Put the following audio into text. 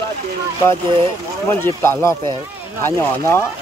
Koj ces muaj ntsis plam log pem hav nyom no.